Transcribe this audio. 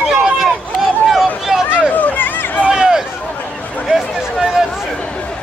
Obiadek, chłopie, obiadek! Dajesz! Jesteś najlepszy!